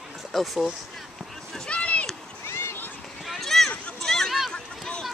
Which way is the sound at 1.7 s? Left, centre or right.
Left.